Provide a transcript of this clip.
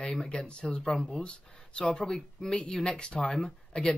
Game against Hills Brumbles. So I'll probably meet you next time against.